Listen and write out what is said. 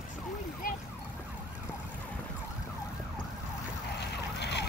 Doing this.